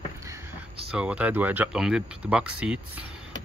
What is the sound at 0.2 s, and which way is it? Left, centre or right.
Speech, centre.